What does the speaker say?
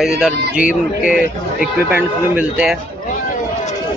इधर जिम के इक्विपमेंट्स भी मिलते हैं।